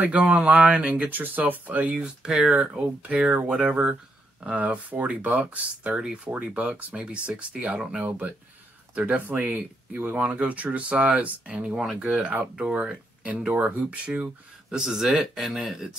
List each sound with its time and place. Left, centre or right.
0.0 s speech: right
2.0 s speech: centre
6.2 s speech: right
8.0 s speech: right
11.7 s speech: centre
13.5 s speech: right
14.7 s speech: centre